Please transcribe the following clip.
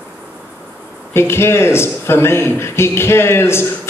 He cares for me. He cares